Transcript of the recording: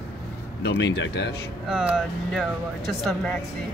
No main deck dash? No, just a maxi.